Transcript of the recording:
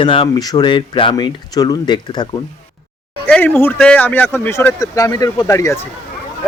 না মিশরের পিরামিড, চলুন দেখতে থাকুন। এই মুহূর্তে আমি এখন মিশরের পিরামিডের উপর দাঁড়িয়ে আছি।